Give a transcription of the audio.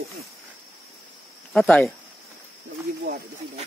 Katai. Nak pergi buat ke sini.